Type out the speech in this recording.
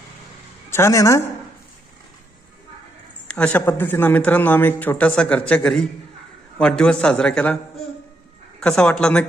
छान आहे ना? अशा पद्धतीनं मित्रांनो, आम्ही एक छोटासा घरच्या घरी वाढदिवस साजरा केला. कसा वाटला नक्की?